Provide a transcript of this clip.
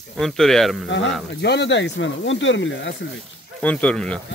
14,5 million mana bu. Yonidagisi mana 14 million, Asilbek. 14 million.